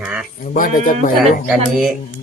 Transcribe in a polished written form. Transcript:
หา บ่ได้จักใบ กันนี้